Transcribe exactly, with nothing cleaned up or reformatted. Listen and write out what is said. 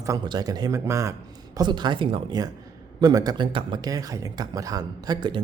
ฟังหัวใจกันให้มากๆ เพราะสุดท้ายสิ่งเหล่านี้มันเหมือนกับยังกลับมาแก้ไขยังกลับมาทัน ถ้าเกิดยัง